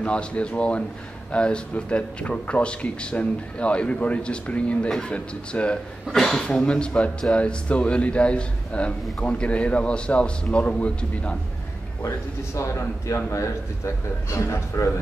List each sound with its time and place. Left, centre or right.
0.0 s speech: centre
6.1 s speech: centre
6.4 s speech: centre
12.5 s a man's voice: left